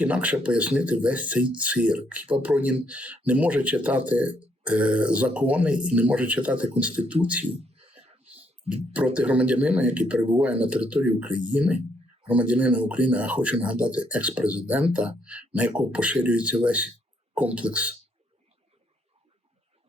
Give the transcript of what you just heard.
Інакше пояснити весь цей цирк? Хіба Пронін не може читати закони і не може читати Конституцію? Проти громадянина, який перебуває на території України, громадянина України, а хочу нагадати, екс-президента, на якого поширюється весь комплекс.